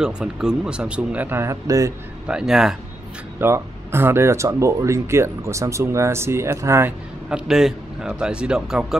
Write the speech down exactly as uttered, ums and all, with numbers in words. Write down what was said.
Lượng phần cứng của Samsung ét hai hát đê tại nhà. Đó, đây là trọn bộ linh kiện của Samsung Galaxy ét hai hát đê tại di động cao cấp.